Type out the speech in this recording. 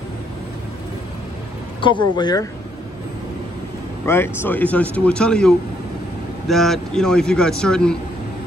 Cover over here, right? So it will tell you that, you know, if you got certain